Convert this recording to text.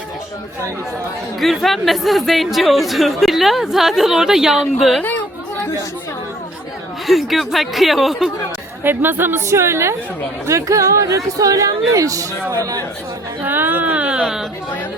Gülfem mesela zenci oldu. Lila zaten orada yandı. Gülfem kıyamam. Evet, masamız şöyle. Rakı, aa, rakı söylenmiş. Ha.